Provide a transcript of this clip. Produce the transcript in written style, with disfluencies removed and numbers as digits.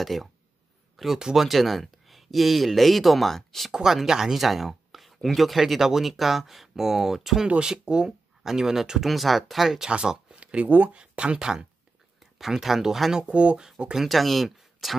돼요. 그리고 두 번째는 이 레이더만 싣고 가는 게 아니잖아요. 공격 헬기다 보니까 뭐 총도 싣고 아니면은 조종사 탈 좌석, 그리고 방탄도 해놓고 뭐 굉장히.